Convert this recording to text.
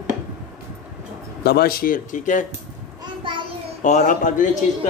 तबाशीर, ठीक है। और अब अगली चीज़ पे।